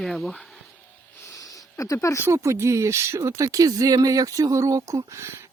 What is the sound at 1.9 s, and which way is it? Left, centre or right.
Speech, left.